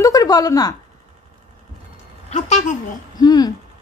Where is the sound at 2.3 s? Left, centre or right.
Left.